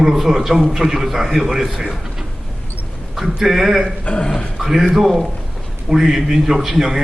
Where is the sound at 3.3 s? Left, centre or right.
Centre.